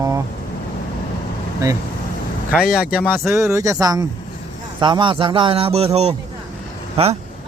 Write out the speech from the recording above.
นี่ ใครอยากจะมาซื้อหรือจะสั่ง สามารถสั่งได้นะเบอร์โทร ฮะ